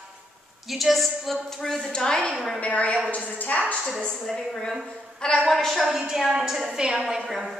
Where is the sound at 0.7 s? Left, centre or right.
Centre.